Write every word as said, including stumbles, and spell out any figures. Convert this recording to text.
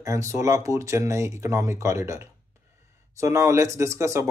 And Solapur Chennai Economic Corridor. So now let's discuss about.